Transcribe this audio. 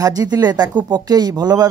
ଭାଜିଥିଲେ ତାକୁ ପକେଇ ଭଲ ଭାବେ।